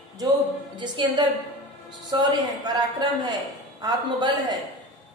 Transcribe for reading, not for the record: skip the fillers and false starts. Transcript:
जो जिसके अंदर शौर्य है, पराक्रम है, आत्मबल है।